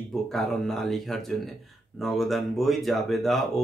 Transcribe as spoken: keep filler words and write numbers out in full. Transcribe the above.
লিখবো কারণ না লেখার জন্যে। নগদান বই, জাবেদা ও।